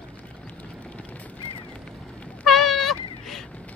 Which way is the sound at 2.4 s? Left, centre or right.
Centre.